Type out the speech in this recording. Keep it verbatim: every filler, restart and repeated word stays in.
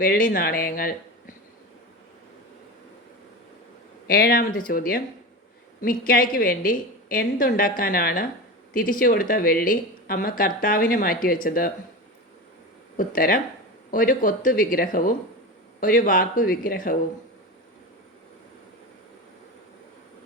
വെള്ളി നാണയങ്ങൾ. ഏഴാമത്തെ ചോദ്യം, മിക്കായ്ക്ക് വേണ്ടി എന്തുണ്ടാക്കാനാണ് തിരിച്ചു കൊടുത്ത വെള്ളി അമ്മ കർത്താവിന് മാറ്റിവെച്ചത്? ഉത്തരം, ഒരു കൊത്തു വിഗ്രഹവും ഒരു വാർപ്പ് വിഗ്രഹവും.